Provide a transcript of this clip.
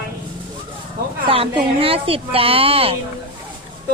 3 ถุง 50 จ้า